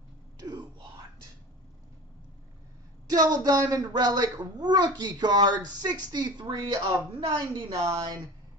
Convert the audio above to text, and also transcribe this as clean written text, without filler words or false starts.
Do want. Double Diamond Relic rookie card, 63 of 99.